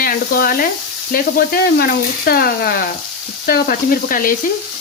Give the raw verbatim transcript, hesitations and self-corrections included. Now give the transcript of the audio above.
వండుకోవాలి, లేకపోతే మనం ఉత్తగా ఉత్తగా పచ్చిమిరపకాయలు వేసి.